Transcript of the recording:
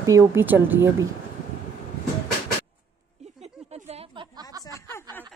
POP चल रही है अभी।